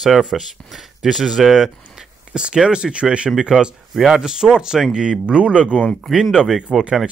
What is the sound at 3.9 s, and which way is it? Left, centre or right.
Speech, centre.